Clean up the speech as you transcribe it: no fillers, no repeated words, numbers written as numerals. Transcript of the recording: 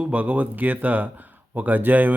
భగవద్గీత ఒక అధ్యాయం.